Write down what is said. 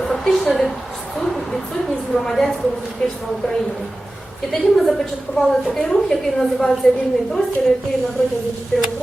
Фактично відсутність громадянського суспільства в Україні. І тоді ми започаткували такий рух, який називається «Вільний простір», який на протязі 4